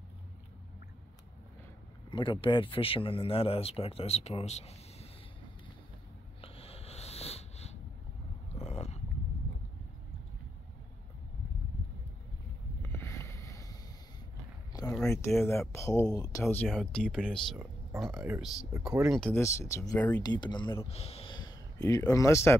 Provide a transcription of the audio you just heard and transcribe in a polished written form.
I'm like a bad fisherman in that aspect, I suppose. That right there, that pole tells you how deep it is. So, according to this, it's very deep in the middle. Unless that